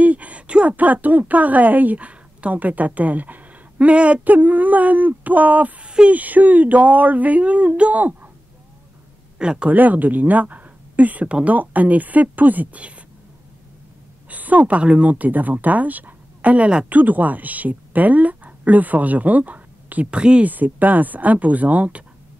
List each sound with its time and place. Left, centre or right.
0.0 s a sound: right
0.7 s speech: right
6.1 s speech: right
9.4 s speech: centre
9.7 s speech: right
14.3 s speech: right
20.4 s speech: right